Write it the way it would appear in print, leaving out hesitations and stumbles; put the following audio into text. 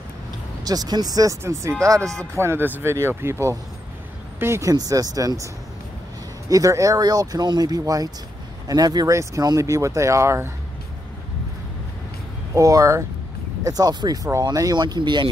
Just consistency. That is the point of this video, people. Be consistent. Either Ariel can only be white, and every race can only be what they are, or it's all free for all, and anyone can be anything.